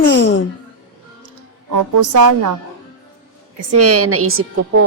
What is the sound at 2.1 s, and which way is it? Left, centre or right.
Speech, right.